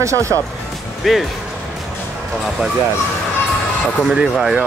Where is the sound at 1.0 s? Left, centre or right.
Centre.